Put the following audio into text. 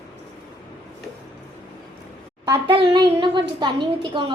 பத்தலைன்னா இன்னும் கொஞ்சம் தண்ணி ஊற்றிக்கோங்க.